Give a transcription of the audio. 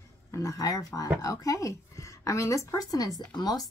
And the Hierophant. Okay. I mean, this person is most